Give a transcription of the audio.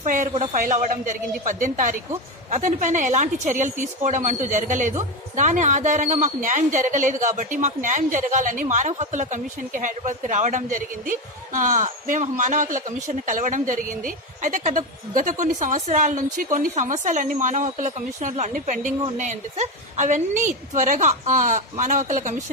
FIR కూడా file అవ్వడం జరిగింది 18 తారీఖు. అతని పైన ఎలాంటి చర్యలు తీసుకోవడం అంటూ జరగలేదు. దాని ఆధారంగా మాకు న్యాయం జరగలేదు కాబట్టి మాకు న్యాయం జరగాలని మానవ హక్కుల కమిషన్ కి హైదరాబాద్ కి రావడం జరిగింది. మేము మానవ హక్కుల కమిషన్ కలవడం జరిగింది. అయితే గత కొన్ని సంవత్సరాల నుంచి కొన్ని సమస్యలన్నీ మానవ హక్కుల కమిషనర్లు అన్ని పెండింగ్ ఉన్నాయండి సార్. అవన్నీ త్వరగా మానవ హక్కుల కమిషన్.